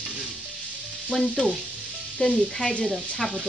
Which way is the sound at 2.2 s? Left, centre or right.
Centre.